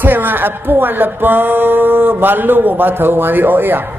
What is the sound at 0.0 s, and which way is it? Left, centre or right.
A man's voice, right.